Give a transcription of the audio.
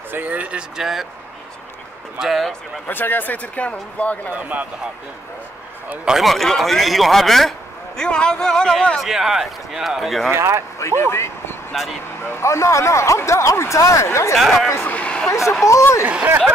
Say it's Jab. Jab. What y'all gotta say to the camera? We vlogging out. I'm about to hop in, bro. Oh, he gonna hop in? He gonna hop in? Hold on, it's getting hot. It's getting hot. It's getting hot? Oh, you did beat? Not even, bro. Oh, no, I'm done. I'm retired. Y'all gotta face your boy.